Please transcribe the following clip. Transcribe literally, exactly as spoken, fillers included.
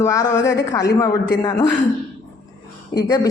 ವಾರ ಒಳಗಡೆ ಖಾಲಿ ಮಾಡಿಬಿಡ್ತೀನಿ ನಾನು. ಈಗ.